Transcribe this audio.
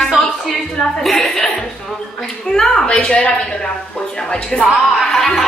Soț și eu știu la fel. Nu știu. Nu. Băi, și eu eram mică când am făcut poțiunea magică. Da.